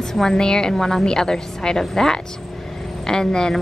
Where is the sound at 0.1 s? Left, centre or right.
Centre.